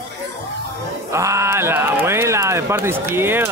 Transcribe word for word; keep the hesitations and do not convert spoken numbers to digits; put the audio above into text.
Ah, la abuela de parte izquierda.